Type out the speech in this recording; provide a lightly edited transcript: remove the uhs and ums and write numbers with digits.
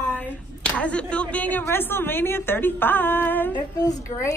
How does it feel being at WrestleMania 35? It feels great.